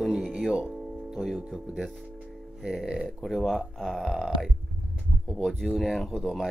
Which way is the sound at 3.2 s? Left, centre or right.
Centre.